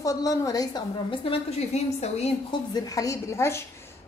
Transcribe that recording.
فضلا وليس امرا. مثل ما أنتم شايفين مسويين خبز الحليب الهش.